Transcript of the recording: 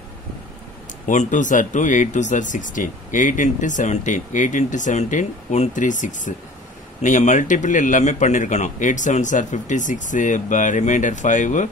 1 2 are 2, 8 2 are 16, 8 into 17, 8 into 17 136. நீங்கள் multiple எல்லாமே பண்ணியிருக்கணும். 8 7 are 56, remainder 5.